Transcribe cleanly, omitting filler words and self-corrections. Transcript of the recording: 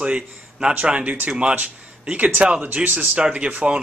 Not try and do too much. You could tell the juices started to get flowing.